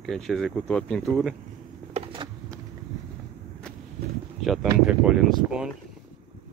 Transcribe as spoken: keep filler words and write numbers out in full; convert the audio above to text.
Que a gente executou a pintura. Já estamos recolhendo os cones.